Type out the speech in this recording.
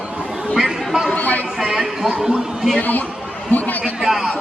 เป็นบั้งไฟแสนของคุณธีรวุฒิคุณกัญญา